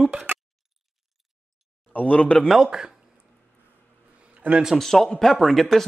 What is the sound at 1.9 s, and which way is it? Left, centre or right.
Speech, left.